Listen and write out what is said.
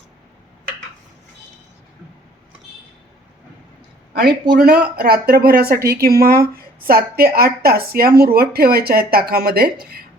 आणि पूर्ण रात्रभरासाठी किंवा 7 ते 8 तास या मुरवत ठेवायच्या आहेत ताकामध्ये.